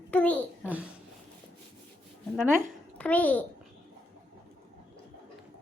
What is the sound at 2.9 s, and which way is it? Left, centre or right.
Speech, centre.